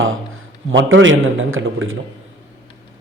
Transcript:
மற்றொரு எண் என்னன்னு கண்டுபிடிக்கணும்.